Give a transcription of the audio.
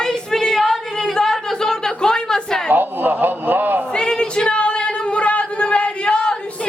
İsmini yad edin darda zorda koyma sen. Allah Allah. Senin için ağlayanın muradını ver ya Hüseyin.